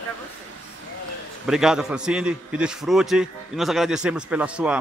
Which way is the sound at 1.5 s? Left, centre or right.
Centre.